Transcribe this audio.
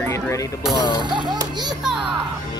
Get ready to blow.